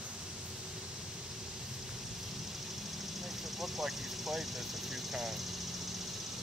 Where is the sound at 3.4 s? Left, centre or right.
Centre.